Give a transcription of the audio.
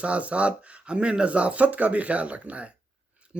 साथ साथ हमें नज़ाफ़त का भी ख्याल रखना है।